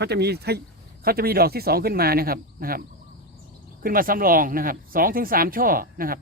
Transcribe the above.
เขาจะมีดอกที่สองขึ้นมานะครับ ขึ้นมาสำรองนะครับ2 ถึง 3ช่อนะครับ